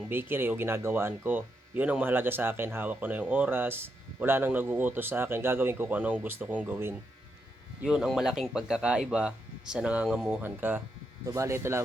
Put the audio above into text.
Bakery o ginagawaan ko. Yun ang mahalaga sa akin, hawak ko na yung oras, wala nang nag-uutos sa akin, gagawin ko kung ano ang gusto kong gawin. Yun ang malaking pagkakaiba sa nangangamuhan ka. So bale ito lang.